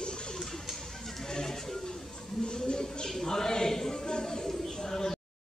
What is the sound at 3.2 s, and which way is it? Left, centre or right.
Choir, left.